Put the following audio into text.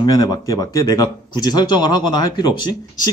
장면에 맞게 내가 굳이 설정을 하거나 할 필요 없이.